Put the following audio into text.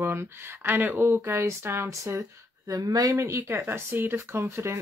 On, and it all goes down to the moment you get that seed of confidence.